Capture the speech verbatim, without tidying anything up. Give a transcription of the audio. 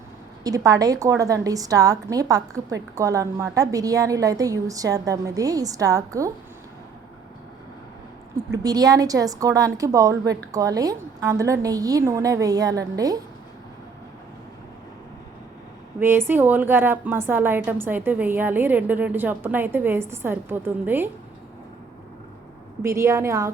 ఇది పడేయకూడదండి, ఈ స్టాక్ని పక్కకు పెట్టుకోవాలన్నమాట. బిర్యానీలో అయితే యూజ్ చేద్దాం ఇది, ఈ స్టాక్. ఇప్పుడు బిర్యానీ చేసుకోవడానికి బౌల్ పెట్టుకోవాలి. అందులో నెయ్యి, నూనె వేయాలండి. వేసి హోల్ గరం మసాలా ఐటమ్స్ అయితే వేయాలి. రెండు రెండు చొప్పున అయితే వేస్తే సరిపోతుంది. బిర్యానీ ఆకు.